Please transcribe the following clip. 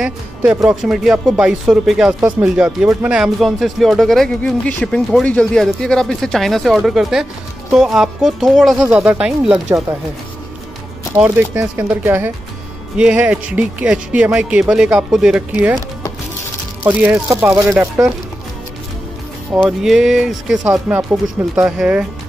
तो अप्रॉक्सीमेटली आपको 2200 रुपये के आसपास मिल जाती है। बट मैंने अमेज़न से इसलिए ऑर्डर करा है क्योंकि उनकी शिपिंग थोड़ी जल्दी आ जाती है। अगर आप इसे चाइना से ऑर्डर करते हैं तो आपको थोड़ा सा ज़्यादा टाइम लग जाता है। और देखते हैं इसके अंदर क्या है। ये है HDMI cable एक आपको दे रखी है, और ये है इसका पावर अडेप्टर, और ये इसके साथ में आपको कुछ मिलता है।